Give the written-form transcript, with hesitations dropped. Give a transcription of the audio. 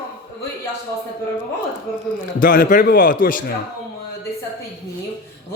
Ви, я ж вас не перебивала, тепер ви мене Да, не перебивала, точно. Протягом 10 днів.